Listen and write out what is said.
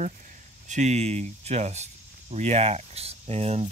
She just reacts and